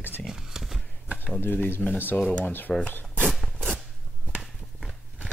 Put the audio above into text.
16. So I'll do these Minnesota ones first.